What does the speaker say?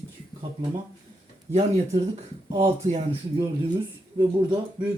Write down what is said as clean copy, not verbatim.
Kaplama. Yan yatırdık. Altı yani şu gördüğümüz ve burada büyük.